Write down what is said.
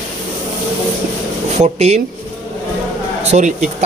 14 sorry.